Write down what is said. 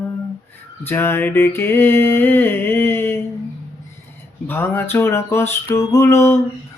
যায় ডেকে, ভাঙাচোরা কষ্টগুলো।